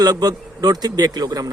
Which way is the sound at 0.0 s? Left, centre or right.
Right.